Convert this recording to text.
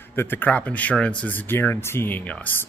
that the crop insurance is guaranteeing us.